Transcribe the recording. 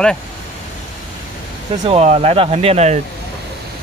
好嘞，这是我来到横店的。